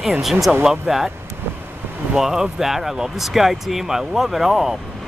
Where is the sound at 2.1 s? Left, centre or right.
Centre.